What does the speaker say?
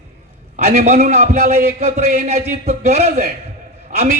आणि म्हणून आपल्याला एकत्र येण्याची गरज आहे. आम्ही.